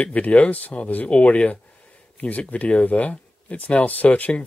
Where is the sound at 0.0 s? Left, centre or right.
Left.